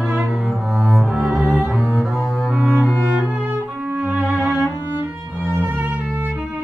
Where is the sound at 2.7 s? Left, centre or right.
Left.